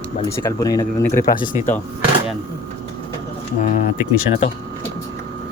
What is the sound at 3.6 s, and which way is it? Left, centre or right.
Speech, left.